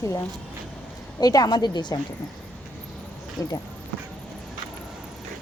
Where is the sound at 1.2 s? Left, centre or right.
Left.